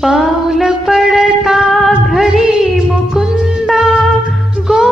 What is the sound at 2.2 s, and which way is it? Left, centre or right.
Music, centre.